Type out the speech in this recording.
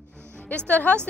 इस तरह से।